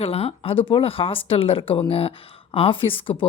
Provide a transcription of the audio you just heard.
அதுபோல் ஹாஸ்டலில் இருக்கவங்க, ஆஃபீஸ்க்கு.